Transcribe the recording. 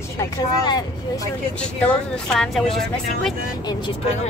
My cousin, those are the slimes I was just messing with, and she's putting.